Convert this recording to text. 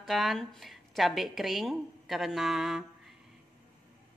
Cabai kering karena.